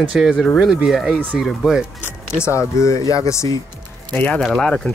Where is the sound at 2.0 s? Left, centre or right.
Left.